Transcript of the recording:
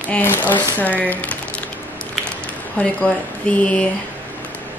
And also, what do you call it, the